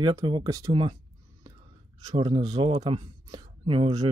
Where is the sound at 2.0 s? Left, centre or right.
Centre.